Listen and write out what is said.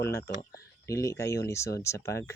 Na to, dili kayo lisod sa pag.